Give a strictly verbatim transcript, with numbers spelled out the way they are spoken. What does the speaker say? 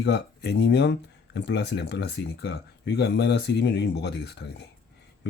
N이면 n 플러스 일, n 플러스 이니까 여기가 엔 마이너스 일이면 여기 뭐가 되겠어, 당연히.